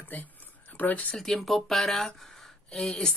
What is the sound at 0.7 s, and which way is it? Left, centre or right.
Speech, left.